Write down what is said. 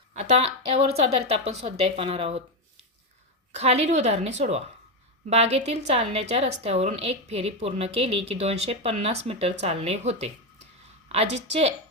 आता यावरच आधारित आपण स्वाध्याय पाहणार आहोत. खालील उदाहरणे सोडवा. बागेतील चालण्याच्या रस्त्यावरून एक फेरी पूर्ण केली की 250 मीटर चालणे होते. अजितचे.